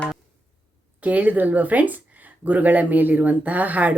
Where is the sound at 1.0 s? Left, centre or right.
Right.